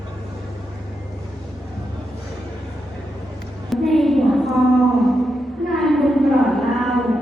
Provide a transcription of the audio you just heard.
ในหัวข้อ งานบุญปลอดเหล้า